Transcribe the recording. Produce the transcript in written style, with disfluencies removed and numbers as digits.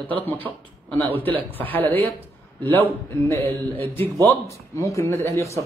ثلاث ماتشات. أنا قلت لك في حاله ديت لو إن الديك باض ممكن النادي الأهلي يخسر.